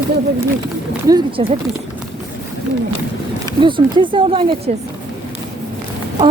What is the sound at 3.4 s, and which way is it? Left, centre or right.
Speech, right.